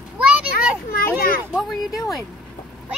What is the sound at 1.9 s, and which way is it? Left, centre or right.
Speech, left.